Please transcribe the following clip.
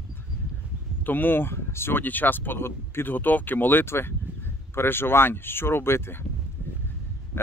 Тому сьогодні час підготовки, молитви, переживань, що робити.